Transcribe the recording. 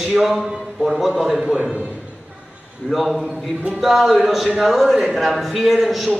Por votos del pueblo. Los diputados y los senadores le transfieren su